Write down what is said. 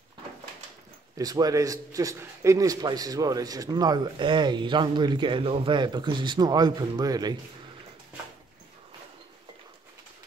It's where there's just, in this place as well, there's just no air. You don't really get a lot of air because it's not open really.